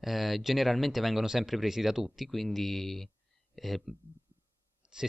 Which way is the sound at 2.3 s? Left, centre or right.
Centre.